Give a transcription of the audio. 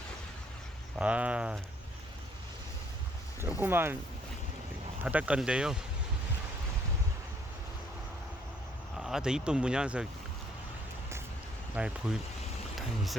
아, 조그만 바닷가인데요. 아, 더 이쁜 문양석 많이 다 있어.